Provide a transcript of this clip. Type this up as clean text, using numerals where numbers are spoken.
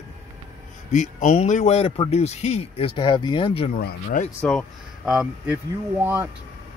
The only way to produce heat is to have the engine run, right? So if you want